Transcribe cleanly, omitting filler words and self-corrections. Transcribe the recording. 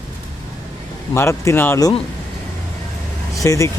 மரத்தினாலும் செதுக்கி.